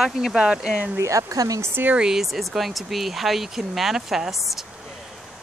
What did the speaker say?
Talking about in the upcoming series is going to be how you can manifest.